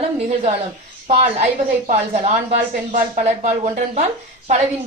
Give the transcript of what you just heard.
நிகழ்காலம். பால் ஐவகை பால்கள்: ஆண்பால், பெண்பால், பலர்பால், ஒன்றன்பால், பலவின்.